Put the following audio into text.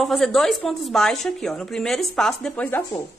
Vou fazer 2 pontos baixos aqui, ó, no primeiro espaço depois da flor.